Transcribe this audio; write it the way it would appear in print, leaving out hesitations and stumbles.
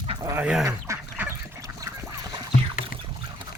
Ayan.